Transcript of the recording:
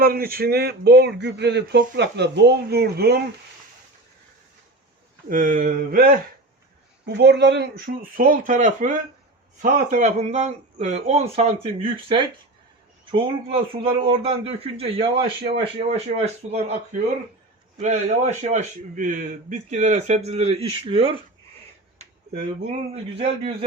İçini bol gübreli toprakla doldurdum. Ve bu boruların şu sol tarafı sağ tarafından 10 santim yüksek. Çoğunlukla suları oradan dökünce yavaş yavaş yavaş yavaş sular akıyor ve yavaş yavaş bitkilere, sebzelere işliyor. Bunun güzel bir